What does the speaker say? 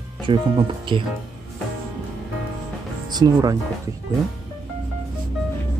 쭉 한번 볼게요. 스노우라인 것도 있고요.